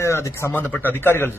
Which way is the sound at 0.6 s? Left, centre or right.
Left.